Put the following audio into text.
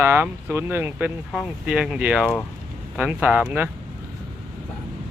301เป็นห้องเตียงเดี่ยวชั้น3นะ 3